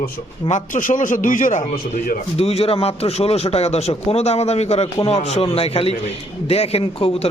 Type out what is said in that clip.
মাত্র 1600, দুই জোড়া। 1600, দুই জোড়া। দুই জোড়া মাত্র 1600 টাকা দর্শক, কোনো দামাদামি করার কোনো অপশন নাই, খালি দেখেন কবুতর।